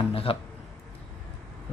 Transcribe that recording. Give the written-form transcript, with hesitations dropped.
นะครับ